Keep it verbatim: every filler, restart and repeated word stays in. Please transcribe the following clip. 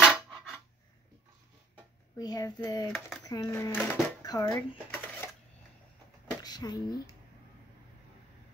We have the Cramorant card. Shiny.